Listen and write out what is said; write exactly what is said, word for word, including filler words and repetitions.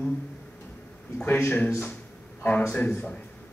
Equations are satisfied.